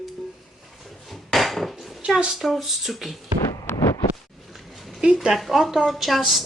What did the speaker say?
Ciasto z cukinii. I tak oto ciasto.